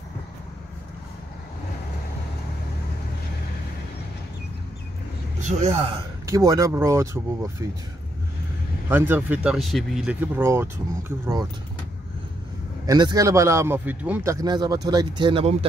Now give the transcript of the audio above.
So yeah, ke bona borotho bo bafethu. Ga ntse re feta re shebile, ke borotho mo, ke borotho. And se ka lebala mafethu, bo Motakneza ba thola di-10, bo.